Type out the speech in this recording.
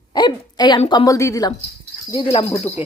এই এই আমি কম্বল দিয়ে দিলাম, দিয়ে দিলাম ভুতুকে।